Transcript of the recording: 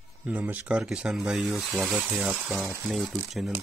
नमस्कार किसान भाइयों, स्वागत है आपका अपने YouTube channel.